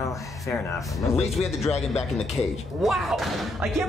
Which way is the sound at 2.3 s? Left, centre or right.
Centre.